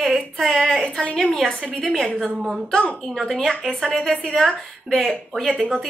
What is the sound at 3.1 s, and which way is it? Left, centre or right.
A woman's voice, centre.